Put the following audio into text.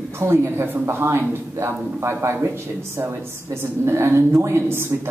Pulling at her from behind by Richard. So there's an annoyance with